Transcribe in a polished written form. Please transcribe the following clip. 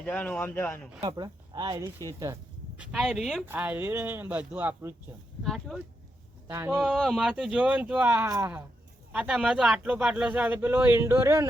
જવાનું, આમ જવાનું. આપણે આ એરી ખેતર. આ રહ્યું એમ? આ રહ્યું ને, બધું આપણું જ છે. આટલું જ? તાની. ઓ, મારે તો જોવો ને તો આ હા હા, આ તમારે તો આટલો પાટલો છે. આ તો પેલો ઈંડો રહ્યો ને.